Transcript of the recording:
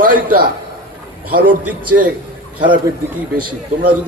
মোবাইলটা ভালোর দিক চেয়ে খারাপের দিকেই বেশি। তোমরা যদি